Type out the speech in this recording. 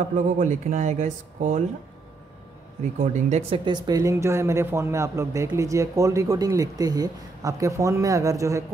आप लोगों को लिखना है guys call recording. देख सकते हैं स्पेलिंग जो है मेरे फ़ोन में, आप लोग देख लीजिए। कॉल रिकॉर्डिंग लिखते ही आपके फ़ोन में अगर जो है।